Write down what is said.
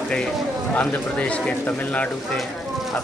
के, आंध्र प्रदेश के, तमिलनाडु के।